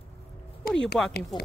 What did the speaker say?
What are you barking for?